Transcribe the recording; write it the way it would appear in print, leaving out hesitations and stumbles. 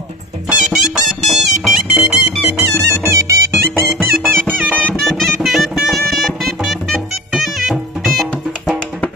(no speech)